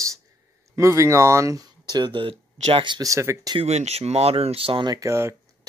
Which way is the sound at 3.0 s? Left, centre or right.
Right.